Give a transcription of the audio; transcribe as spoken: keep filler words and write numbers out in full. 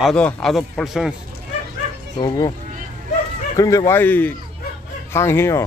Other other persons dog. 그런데 why hang here?